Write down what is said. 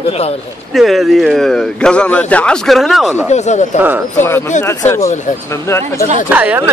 هذه caserne تاع عسكر هنا ولا؟ caserne تاع عسكر. تصور الحاج. ممنوع. هيا.